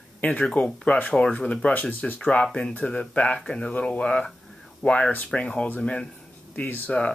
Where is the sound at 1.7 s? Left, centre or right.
Left.